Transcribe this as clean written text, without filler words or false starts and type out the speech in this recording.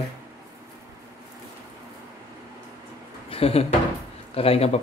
Kakain ka pa.